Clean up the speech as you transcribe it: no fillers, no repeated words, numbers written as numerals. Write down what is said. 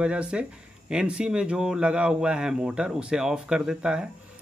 वजह से NC में जो लगा हुआ है मोटर उसे ऑफ कर देता है।